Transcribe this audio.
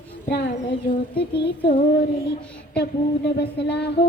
प्राणज्योत ती चोरली, टपून बसला हो.